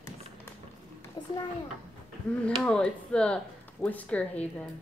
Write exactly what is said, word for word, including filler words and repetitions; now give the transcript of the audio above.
It's Naya. No, it's the Whisker Haven.